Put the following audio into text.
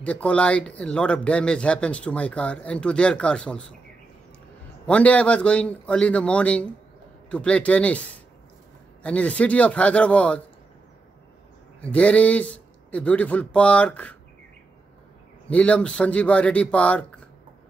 They collide and a lot of damage happens to my car and to their cars also. One day I was going early in the morning to play tennis, and in the city of Hyderabad there is a beautiful park, Neelam Sanjeeva Reddy Park.